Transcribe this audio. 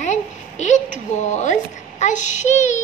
And it was a sheep.